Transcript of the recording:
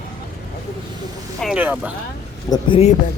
இந்த பெரிய பேக்.